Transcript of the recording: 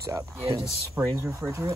Out. Yeah, it just sprays refrigerant.